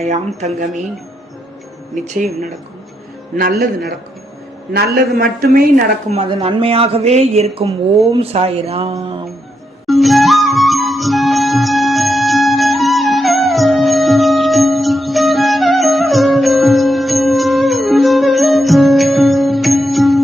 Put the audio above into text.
யாம் தங்கமே, நிச்சயம் நடக்கும். நல்லது நடக்கும். நல்லது மட்டுமே நடக்கும். அது நன்மையாகவே இருக்கும். ஓம் சாய்ராம்.